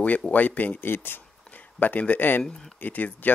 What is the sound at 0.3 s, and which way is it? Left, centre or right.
Speech, left.